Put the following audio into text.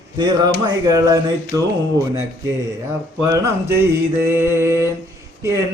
திறமைகள் அனைத்தும் உனக்கே அர்ப்பணம் செய்தேன். என்.